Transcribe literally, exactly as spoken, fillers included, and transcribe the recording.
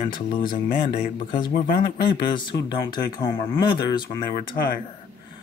Into losing mandate because we're violent rapists who don't take home our mothers when they retire.